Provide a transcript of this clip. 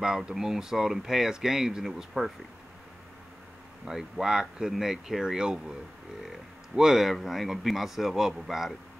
About the moonsault in past games and it was perfect. Like, why couldn't that carry over? Yeah, whatever. I ain't gonna beat myself up about it.